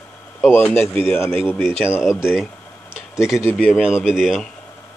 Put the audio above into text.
Oh well, the next video I make will be a channel update. There could just be a random video.